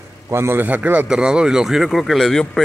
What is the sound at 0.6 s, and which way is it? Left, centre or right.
Speech, right.